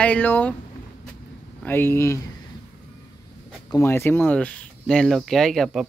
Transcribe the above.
Ahí, como decimos, de lo que haya, papá.